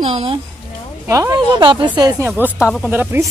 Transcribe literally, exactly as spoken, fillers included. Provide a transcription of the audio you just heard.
Não, né? Não. Ah, Isabela, princesinha. Eu gostava quando era princesa.